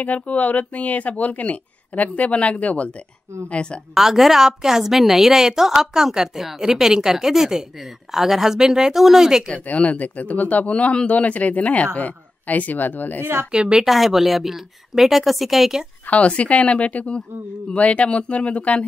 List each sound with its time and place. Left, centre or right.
0.0 s speech: left
3.9 s a woman's voice: centre
9.7 s speech: left
13.2 s speech: right
13.5 s a woman's voice: centre
13.8 s a woman's voice: centre
16.1 s speech: left